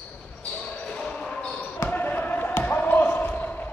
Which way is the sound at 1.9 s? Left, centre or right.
Left.